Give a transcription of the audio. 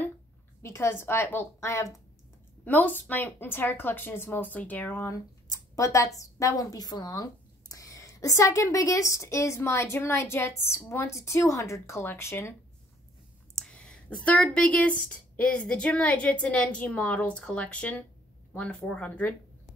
Because I have my entire collection is mostly Deron, but that won't be for long. The second biggest is my Gemini Jets 1 to 200 collection. The third biggest is the Gemini Jets and NG Models collection, 1 to 400.